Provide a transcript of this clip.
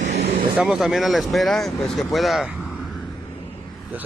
Estamos también a la espera, pues que pueda.